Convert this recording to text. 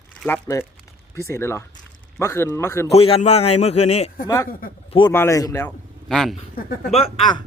รับเลย พิเศษเลยเหรอ เมื่อคืน คุยกันว่าไงเมื่อคืนนี้ เมื่อ พูดมาเลย ลืมแล้ว นั่น เมื่ออ่ะ